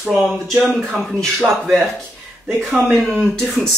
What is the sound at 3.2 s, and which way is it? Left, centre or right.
Speech, centre.